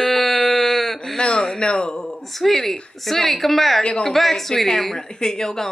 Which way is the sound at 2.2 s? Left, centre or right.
Centre.